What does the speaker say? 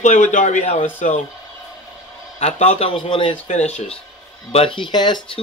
Play with Darby Allin, so I thought that was one of his finishers. But he has two.